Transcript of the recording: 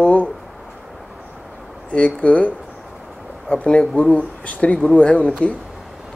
एक अपने गुरु, स्त्री गुरु है उनकी।